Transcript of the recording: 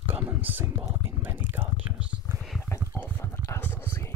Common symbol in many cultures and often associated.